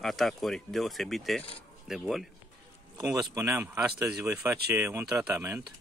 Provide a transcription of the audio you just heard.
Atacuri deosebite de boli. Cum vă spuneam, astăzi voi face un tratament.